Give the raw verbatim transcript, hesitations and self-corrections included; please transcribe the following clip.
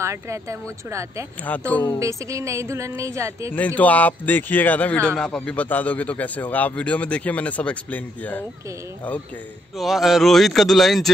गांठ रहता है वो छुड़ाते हैं। हाँ, तो, तो बेसिकली नई दुल्हन नहीं जाती है। नहीं तो आप देखिएगा ना वीडियो हाँ। में, आप अभी बता दोगे तो कैसे होगा? आप वीडियो में देखिए, मैंने सब एक्सप्लेन किया है। Okay okay. तो रोहित का दुल्हन।